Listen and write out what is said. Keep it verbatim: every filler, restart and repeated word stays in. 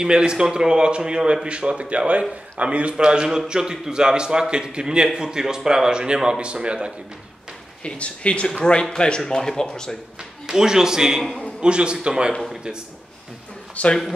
E-maily skontroloval, čo mi nové prišlo a tak ďalej. A mi rozpráva, že no čo ty tu závislák, keď, keď mne furt ty rozpráva, že nemal by som ja taký byť. He, t- he took great pleasure in my hypocrisy. Užil si, užil si to moje pokrytectvo. So.